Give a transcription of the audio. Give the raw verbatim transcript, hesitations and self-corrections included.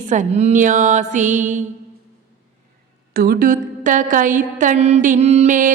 സന്യാസി. തുടുത്ത കൈത്തണ്ടിന്മേൽ.